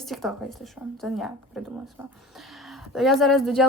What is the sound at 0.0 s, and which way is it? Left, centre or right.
A woman's voice, centre.